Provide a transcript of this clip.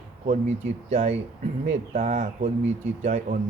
ควรมีจิตใจเมตตาควรมีจิตใจอ่อน